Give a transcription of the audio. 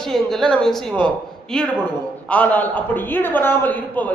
விஷயங்கள்ல நம்ம என்ன செய்வோம், ஈடுபடுவோம். ஆனால் அப்படி ஈடுபடாமல் இருப்பவர்.